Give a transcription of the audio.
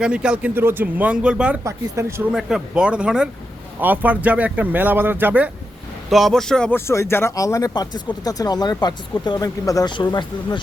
আগামীকাল কিন্তু রোজ মঙ্গলবার পাকিস্তানি শোরুমে একটা বড় ধরনের অফার যাবে, একটা মেলা বাজার যাবে। তো অবশ্যই অবশ্যই যারা অনলাইনে পারচেস করতে চাচ্ছেন অনলাইনে পারচেস করতে পারবেন, কিংবা যারা শোরুমে আসতে চাচ্ছেন।